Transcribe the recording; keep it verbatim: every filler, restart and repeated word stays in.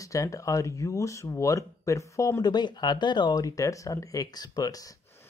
Or use work performed by other auditors and experts.